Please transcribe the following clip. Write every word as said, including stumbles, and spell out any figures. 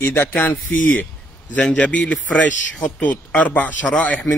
إذا كان في زنجبيل fresh حطوا أربع شرائح من.